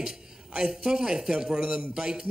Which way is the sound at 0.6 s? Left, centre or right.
Centre.